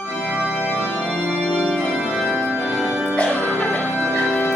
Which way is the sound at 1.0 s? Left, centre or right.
Centre.